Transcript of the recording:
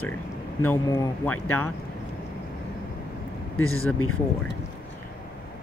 No more white dot. This is a before.